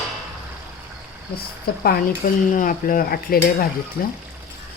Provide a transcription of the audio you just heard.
मस्त पाणी पण आपलं आटलेलं आहे भाजीतलं.